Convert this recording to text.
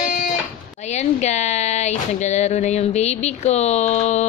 Ayan guys, naglalaro na yung baby ko.